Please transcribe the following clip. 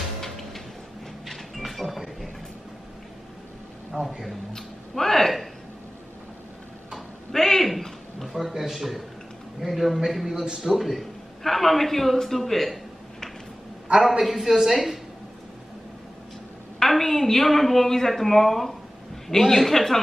Fuck that game. I don't care no more. What? Babe. But fuck that shit. You ain't doing making me look stupid. How am I making you look stupid? I don't make you feel safe? I mean, you remember when we was at the mall? And you kept telling